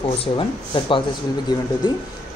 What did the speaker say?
47, that pulses will be given to the